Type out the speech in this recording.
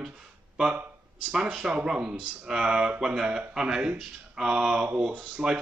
But Spanish style rums, when they're unaged or